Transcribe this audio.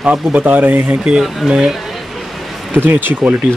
आपको बता रहे हैं कि मैं कितनी अच्छी क्वालिटीज़।